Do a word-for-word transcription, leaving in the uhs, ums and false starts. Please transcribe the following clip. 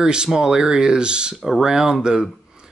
Very small areas around the